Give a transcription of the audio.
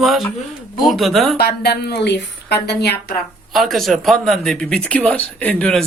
Var. Burada da Pandan leaf, pandan yaprak. Arkadaşlar, pandan diye bir bitki var. Endonezya.